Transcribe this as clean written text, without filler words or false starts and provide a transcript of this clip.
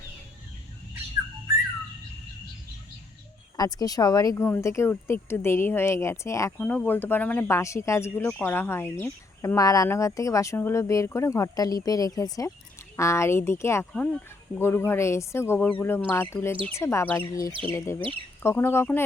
আজকে সবারই ঘুম থেকে উঠতে একটু দেরি হয়ে গেছে, এখনও বলতে পারো মানে বাসি কাজগুলো করা হয়নি। মা রান্নাঘর থেকে বাসনগুলো বের করে ঘরটা লিপে রেখেছে। আর এদিকে এখন গরু ঘরে এসে গোবরগুলো মা তুলে দিচ্ছে, বাবা গিয়ে ফেলে দেবে। কখনো কখনো।